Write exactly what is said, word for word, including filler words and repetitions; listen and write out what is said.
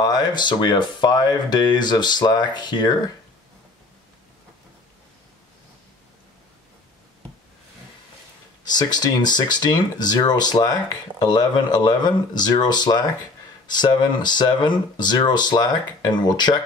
Five, so we have five days of slack here. sixteen sixteen, zero slack, eleven eleven, zero slack, seven seven, zero slack, and we'll check.